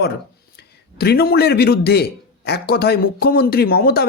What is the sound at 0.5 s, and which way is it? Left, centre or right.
A man's voice, left.